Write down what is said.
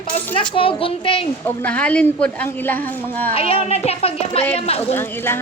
Pausla ko gunting. Og nahalin pod ang ilahang mga Ayaw na diha pagyama-yama. bread og ang ilahang.